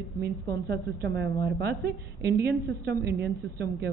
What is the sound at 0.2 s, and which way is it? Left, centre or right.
A woman's voice, right.